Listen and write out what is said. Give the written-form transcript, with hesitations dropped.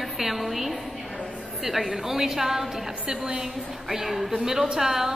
Your family? Are you an only child? Do you have siblings? Are you the middle child?